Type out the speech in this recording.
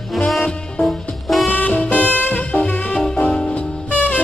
(no speech)